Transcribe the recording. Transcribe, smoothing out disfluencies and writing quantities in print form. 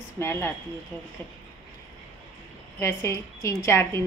Smell आती है, तो मतलब वैसे 3-4 दिन।